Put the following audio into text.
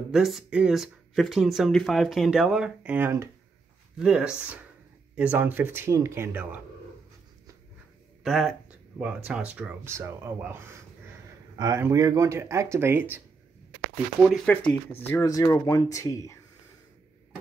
This is 1575 candela, and this is on 15 candela. That, well, it's not a strobe, so oh well. And we are going to activate the 4050 001T.